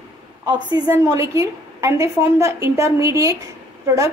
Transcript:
oxygen molecule and they form the intermediate product.